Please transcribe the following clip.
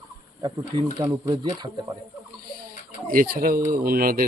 একটু টিন টান উপরে দিয়ে থাকতে পারে। এছাড়াও ওনাদের।